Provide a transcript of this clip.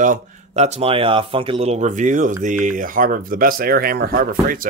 So that's my funky little review of the best air hammer Harbor Freight's